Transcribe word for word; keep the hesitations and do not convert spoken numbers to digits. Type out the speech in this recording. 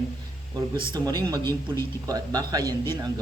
Or gusto mo ring maging politiko at baka yan din ang